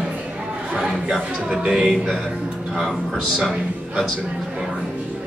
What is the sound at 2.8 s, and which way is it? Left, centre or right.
Speech, centre.